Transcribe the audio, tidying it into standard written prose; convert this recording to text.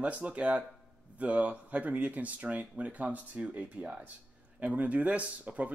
Let's look at the hypermedia constraint when it comes to APIs. And we're going to do this appropriately.